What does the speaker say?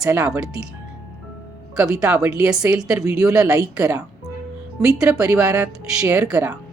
वाचायला आवडतील. कविता आवडली असेल तर व्हिडिओला लाईक करा, मित्रपरिवारात शेअर करा.